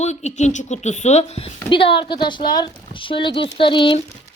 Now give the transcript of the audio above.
İkinci kutusu. Bir de arkadaşlar şöyle göstereyim.